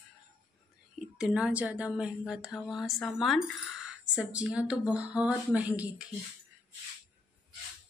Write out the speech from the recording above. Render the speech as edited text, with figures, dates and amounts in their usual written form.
इतना ज़्यादा महंगा था वहाँ सामान, सब्जियाँ तो बहुत महंगी थी।